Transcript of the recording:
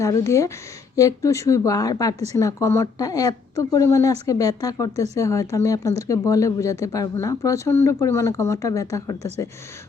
ঝাড়ু দিয়ে একটু শুইবো, আর পারতেছি না। কোমরটা এত পরিমাণে আজকে ব্যথা করতেছে, হয়তো আমি আপনাদেরকে বলে বোঝাতে পারবো না, প্রচণ্ড পরিমাণে কোমরটা ব্যথা করতেছে।